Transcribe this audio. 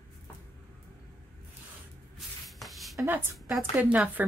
And that's good enough for